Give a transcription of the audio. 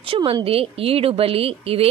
ಹೆಚ್ಚು ಮಂದಿ ಈಡು ಬಲಿ ಇವೇ.